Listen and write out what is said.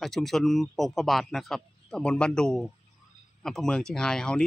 ชุมชนโป่งพระบาทนะครับตำบลบ้านดู อำเภอเมืองเชียงรายเฮานี้